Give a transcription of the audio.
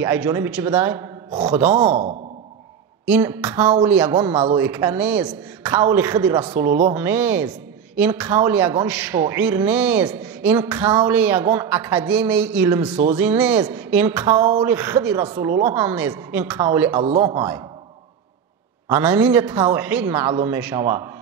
Ай ҷониби чӣ будай? Худо. Ин қавли ягон малоика нест, қавли худи Расулуллоҳ нест, ин қавли ягон шоир нест, ин қавли ягон академияи илмсозӣ нест, ин қавли худи Расулуллоҳ ҳам нест, ин қавли Аллоҳ ай. Ана ҳаминҷа тавҳид маълум мешавад.